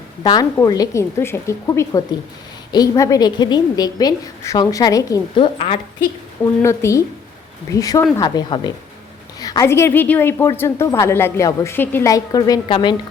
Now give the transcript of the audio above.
দান করলে কিন্তু সেটি খুবই ক্ষতি। এইভাবে রেখে দিন, দেখবেন সংসারে কিন্তু আর্থিক উন্নতি ভীষণভাবে হবে। আজকের ভিডিও এই পর্যন্ত। ভালো লাগলে অবশ্যই একটি লাইক করবেন, কমেন্ট।